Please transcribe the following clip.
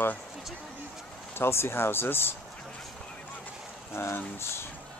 Tulsi houses, and